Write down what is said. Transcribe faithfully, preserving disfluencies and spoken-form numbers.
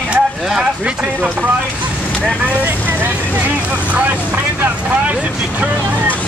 Has, has to pay the price. Amen. And Jesus Christ paid that price. If you turn from your